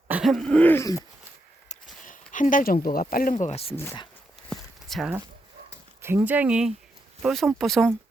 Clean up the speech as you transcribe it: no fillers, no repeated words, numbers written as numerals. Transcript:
한 달 정도가 빠른 것 같습니다. 자, 굉장히 뽀송뽀송.